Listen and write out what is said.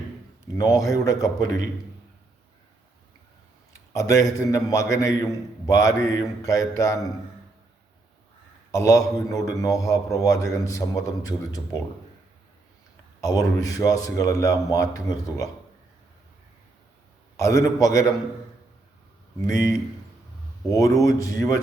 നോഹയുടെ കപ്പലിൽ അദ്ദേഹത്തിന്റെ മകനെയും ഭാര്യയെയും കയറ്റാൻ അള്ളാഹുവിനോട് നോഹ പ്രവാചകൻ സമ്മതം ചോദിച്ചപ്പോൾ അവർ വിശ്വാസികളെല്ലാം മാറ്റി നിർത്തുക, അതിനു പകരം നീ ഓരോ ജീവ.